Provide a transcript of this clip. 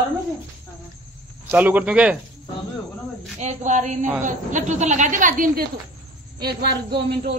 चालू कर दूं के? एक बार इन्हें लट्टू तो लगा दे, बाद में दे तू। एक बार 2 मिनट और।